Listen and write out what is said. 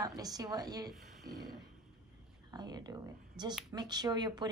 Let's see how you do it. Just make sure you put